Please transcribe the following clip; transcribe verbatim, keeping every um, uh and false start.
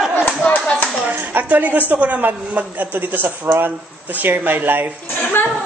Actually, gusto ko na mag, mag adto dito sa front to share my life.